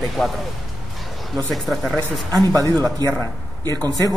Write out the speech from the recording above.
Los extraterrestres han invadido la Tierra y el Consejo